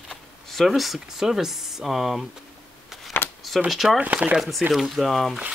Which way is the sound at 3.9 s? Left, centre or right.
Right.